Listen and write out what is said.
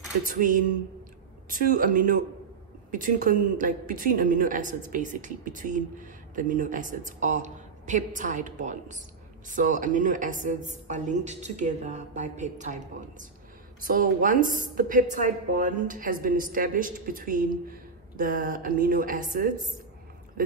Between amino acids, basically, between the amino acids are peptide bonds. So amino acids are linked together by peptide bonds. So once the peptide bond has been established between the amino acids, the